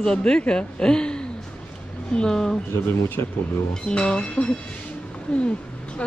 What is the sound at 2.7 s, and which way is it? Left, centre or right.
Speech, left.